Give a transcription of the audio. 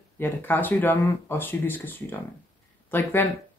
hjertekarsygdomme og psykiske sygdomme. Drik vand.